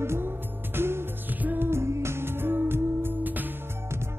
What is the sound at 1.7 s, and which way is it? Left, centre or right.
Music, right.